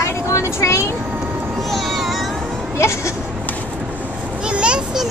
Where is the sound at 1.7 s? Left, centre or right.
Centre.